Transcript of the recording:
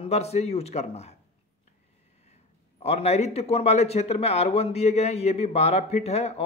अंदर से यूज करना है। और नैऋत्य कोण वाले क्षेत्र में R1 दिए गए हैं, ये भी 12 फीट है।